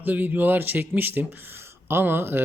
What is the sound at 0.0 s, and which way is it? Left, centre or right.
Speech, right.